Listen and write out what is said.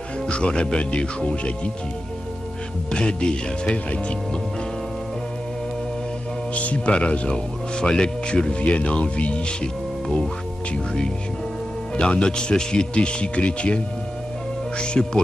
J'aurais ben des choses à y dire, ben des affaires à y demander. Si par hasard, fallait que tu reviennes en vie icitte, pauvre petit Jésus, dans notre société si chrétienne, je sais pas.